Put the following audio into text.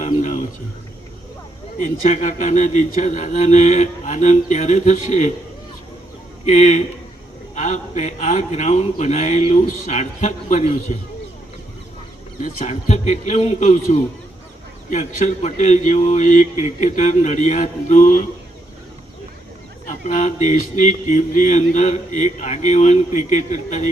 શુભકામનાઓ છે. દિનશા કાકાને, દિનશા દાદાને આનંદ ત્યારે થશે કે આ ગ્રાઉન્ડ બનાવેલું સાર્થક બન્યું છે. અને સાર્થક એટલે હું કહું છું કે અક્ષર પટેલ જેવો એક ક્રિકેટર નડિયાદનો આપણા દેશની ટીમની અંદર એક આગેવાન ક્રિકેટર તરીકે.